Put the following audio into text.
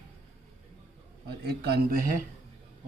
और एक कान पे है।